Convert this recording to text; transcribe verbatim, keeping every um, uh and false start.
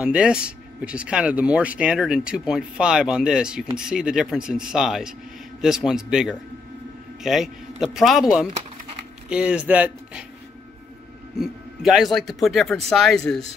On this, which is kind of the more standard, and two point five on this. You can see the difference in size. This one's bigger. Okay. The problem is that guys like to put different sizes.